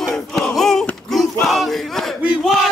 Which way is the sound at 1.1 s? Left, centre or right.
Centre.